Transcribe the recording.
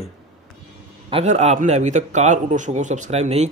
अगर आपने अभी तक car auto show को सब्सक्राइब नहीं